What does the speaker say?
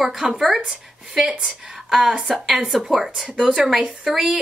For comfort, fit, and support. Those are my three